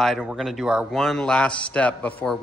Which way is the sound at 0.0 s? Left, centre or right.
Centre.